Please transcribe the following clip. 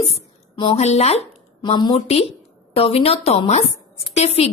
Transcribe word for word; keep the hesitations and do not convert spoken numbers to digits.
Mohanlal, Mammootty, Tovino Thomas, Steffi.